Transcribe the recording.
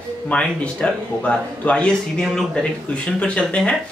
Mind disturb होगा। तो आइए सीधे हम लोग डायरेक्ट क्वेश्चन पर चलते हैं।